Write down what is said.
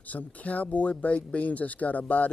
Some cowboy baked beans that's got a bite.